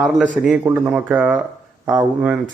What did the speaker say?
ആറിലെ ശനിയെ കൊണ്ട് നമുക്ക്.